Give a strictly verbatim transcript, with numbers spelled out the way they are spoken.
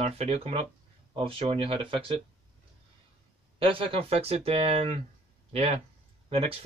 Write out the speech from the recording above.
Another video coming up of showing you how to fix it. If I can fix it, then yeah, the next